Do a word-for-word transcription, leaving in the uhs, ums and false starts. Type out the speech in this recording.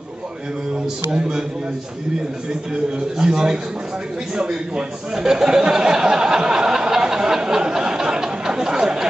En we samen met het ministerie in feite uh, I H.